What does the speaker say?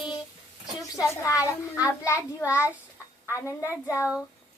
शुभ सकाळ. आपला दिवस आनंदात जाओ.